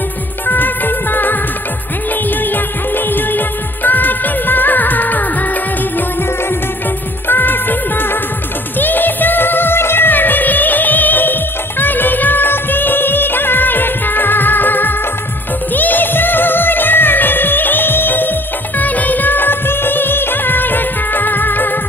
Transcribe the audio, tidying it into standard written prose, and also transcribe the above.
Asimba, Hallelujah, hallelujah, akinba, bari monan batin asimba, Jisu nyamili, ani loki dayata. Jisu nyamili, ani loki dayata.